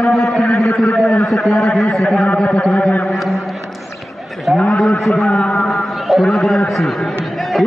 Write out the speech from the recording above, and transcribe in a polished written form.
Match खेलने के लिए पूरी तरह से तैयार है। सेकंड हाफ का पांचवा गेम नावाडीह एफसी बनाम कोलाबिरा एफसी।